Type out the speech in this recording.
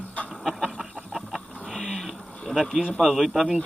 Era 15 para as 8, tava em